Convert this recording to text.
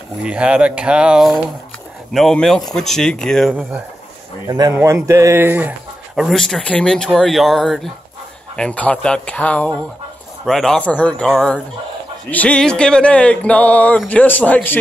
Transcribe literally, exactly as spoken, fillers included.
We had a cow, no milk would she give. And then one day, a rooster came into our yard and caught that cow right off of her guard. She's giving eggnog just like she.